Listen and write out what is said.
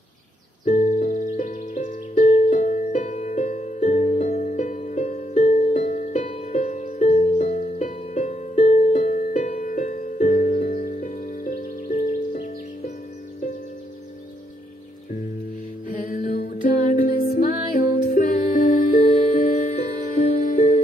Hello, darkness, my old friend.